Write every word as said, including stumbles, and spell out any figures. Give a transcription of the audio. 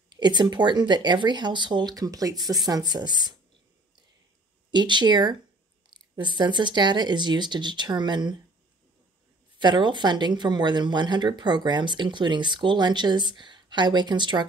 It's important that every household completes the census. Each year, the census data is used to determine federal funding for more than one hundred programs, including school lunches, highway construction,